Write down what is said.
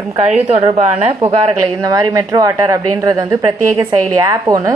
கழிவு தொடர்பான புகார்களை இந்த மாதிரி மெட்ரோ வாட்டர் அப்படின்றது வந்து பிரத்யேக செயலி ஆப் ஒன்று.